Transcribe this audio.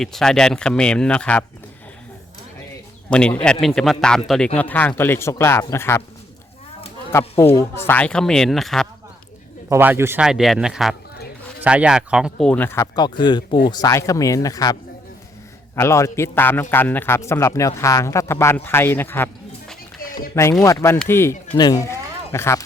ติดชายแดนเขมรนะครับ วันนี้แอดมินจะมาตามตัวเลขแนวทางตัวเลขโชคลาภนะครับ กับปู่สายเขมรนะครับ เพราะว่าอยู่ชายแดนนะครับ ฉายาของปู่นะครับก็คือปู่สายเขมรนะครับ รอติดตามน้ำกันนะครับสำหรับแนวทางรัฐบาลไทยนะครับ ในงวดวันที่1นะครับ